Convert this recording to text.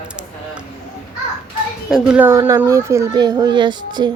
এগুলো নামিয়ে ফেলবে, হয়ে আসছে।